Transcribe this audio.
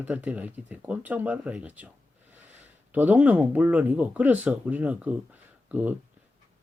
발달대가 있기 때문에 꼼짝 말아라 이거죠. 도둑놈은 물론이고, 그래서 우리는